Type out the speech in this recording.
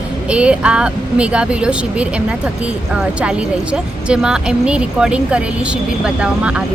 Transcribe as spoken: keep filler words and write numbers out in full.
એ આ mega video શિબિર એમના થકી અ, ચાલી રહી છે, જેમાં એમની રેકોર્ડિંગ કરેલી શિબિર બતાવવામાં આવી.